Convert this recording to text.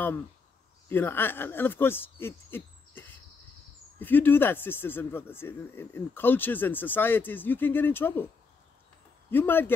You know, and of course, if you do that, sisters and brothers, in cultures and societies, you can get in trouble. You might get